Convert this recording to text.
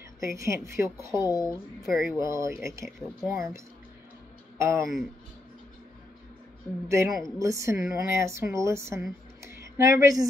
Like, I can't feel cold very well. I can't feel warmth. They don't listen when I ask them to listen. Now everybody's gonna